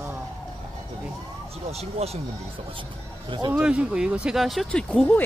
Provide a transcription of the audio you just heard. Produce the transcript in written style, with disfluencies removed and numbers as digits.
네. 찍어 신고하시는 분들 있어가지고. 그래서 왜 신고? 이거 제가 쇼츠 고호.